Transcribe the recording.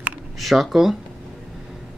Shuckle.